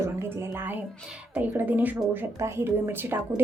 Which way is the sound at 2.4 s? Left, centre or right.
Right.